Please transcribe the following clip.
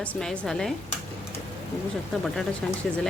Smash झाला आहे, बघू शकता बटाटा छान शिजला.